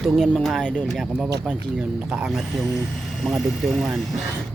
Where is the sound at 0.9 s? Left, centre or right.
Centre.